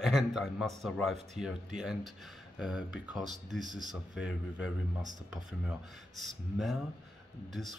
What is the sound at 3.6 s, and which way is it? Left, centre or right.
Speech, right.